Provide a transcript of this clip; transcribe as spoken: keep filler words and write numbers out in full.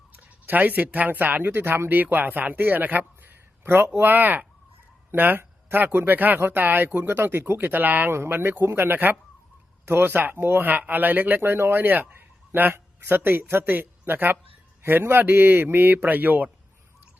ใช้สิทธิ์ทางศาลยุติธรรมดีกว่าศาลเตี้ยนะครับ เพราะว่า นะถ้าคุณไปฆ่าเขาตาย คุณก็ต้องติดคุกติดตาราง มันไม่คุ้มกันนะครับ โทสะโมหะอะไรเล็ก ๆ น้อยๆเนี่ยนะสติสตินะครับ เห็นว่าดีมีประโยชน์